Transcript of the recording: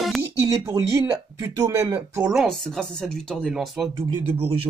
Il est pour Lille, plutôt même pour Lens, grâce à cette victoire des Lensois, doublé de Bourigeaud.